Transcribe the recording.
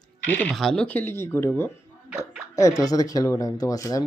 আমি তো ভালো খেলি কি করে গো? এ তোমার সাথে খেলবো না আমি, তোমার সাথে আমি।